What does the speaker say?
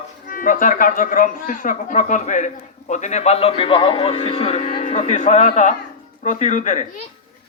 প্রচার কার্যক্রম শীর্ষক প্রকল্পের অধীনে বাল্য বিবাহ ও শিশুর প্রতি সহায়তা প্রতিরোধের।